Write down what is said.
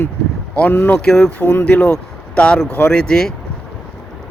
অন্য কেউ ফোন দিল তার ঘরে যে।